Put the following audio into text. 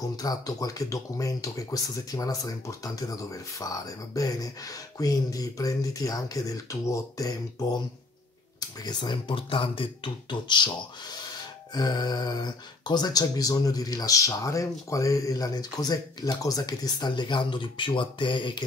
Contratto, qualche documento che questa settimana sarà importante da dover fare, va bene? Quindi prenditi anche del tuo tempo, perché sarà importante tutto ciò. Cosa c'è bisogno di rilasciare? Cos'è la cosa che ti sta legando di più a te e che